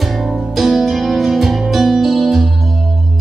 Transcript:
(no speech)